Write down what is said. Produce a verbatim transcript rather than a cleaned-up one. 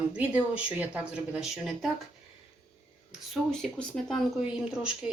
Відео, що я так зробила, що не так. Соусіку сметанкою їм трошки.